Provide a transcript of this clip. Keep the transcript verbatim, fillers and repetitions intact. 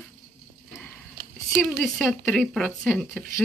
сімдесят три відсотки.